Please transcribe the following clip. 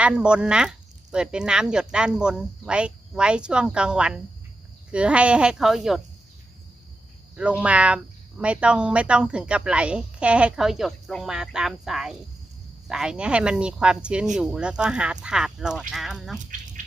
านบนนะ เปิดเป็นน้ำหยดด้านบนไว้ช่วงกลางวัน คือให้เขาหยด ลงมาไม่ต้องถึงกับไหล แค่ให้เขาหยดลงมาตามสายเนี้ยให้มันมีความชื้นอยู่ แล้วก็หาถาดหล่อน้ำเนาะ